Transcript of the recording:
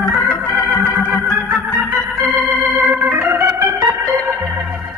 (no speech)